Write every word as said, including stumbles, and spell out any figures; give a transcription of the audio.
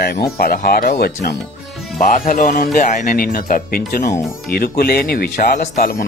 పదహారవ వచనము. బాధలో నుండి ఆయన నిన్ను తప్పించును, ఇరుకులేని విశాల స్థలము.